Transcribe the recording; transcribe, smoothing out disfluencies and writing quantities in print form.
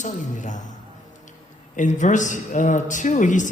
성이니라. In verse 2, he